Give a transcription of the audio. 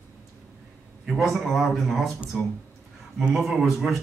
He wasn't allowed in the hospital. My mother was rushed.